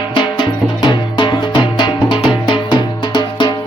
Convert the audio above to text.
(no speech)